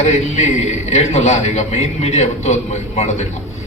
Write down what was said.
ಇಲ್ಲಿ ಹೇಳ್ನಲ್ಲ, ಈಗ main media ಯಾವತ್ತೂ ಅದು ಮಾಡೋದಿಲ್ಲ.